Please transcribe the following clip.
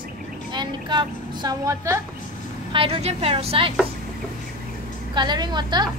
And cup, some water, hydrogen peroxide, coloring water.